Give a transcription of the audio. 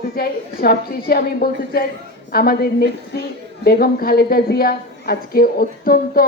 চাই। সবশেষে আমি বলতে চাই, আমাদের নেত্রী বেগম খালেদা জিয়া আজকে অত্যন্ত